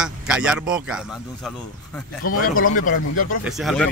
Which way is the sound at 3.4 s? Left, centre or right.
Centre.